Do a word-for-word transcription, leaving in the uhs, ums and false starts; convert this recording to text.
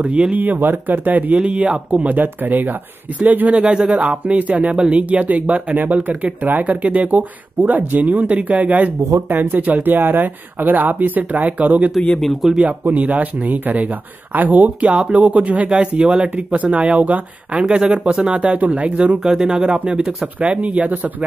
Really ये work करता है, रियली ये आपको मदद करेगा। इसलिए जो है ना गाइस, अगर आपने इसे अनेबल नहीं किया तो एक बार अनेबल करके ट्राई करके देखो। पूरा जेन्युइन तरीका है गाइस, बहुत टाइम से चलते आ रहा है। अगर आप इसे ट्राई करोगे तो ये बिल्कुल भी आपको निराश नहीं करेगा। I hope कि आप लोगों को जो है गाइस ये वाला ट्रिक पसंद आया होगा। एंड गाइस अगर पसंद आता है तो लाइक जरूर कर देना। अगर आपने अभी तक सब्सक्राइब नहीं किया तो सब्सक्राइब।